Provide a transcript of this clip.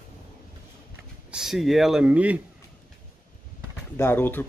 Se ela me dar outro